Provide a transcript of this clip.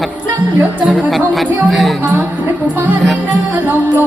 นั่งเหลียวจ้อง พัด ท่องเที่ยว ให้ ป่าให้ปูปลาในนาลองล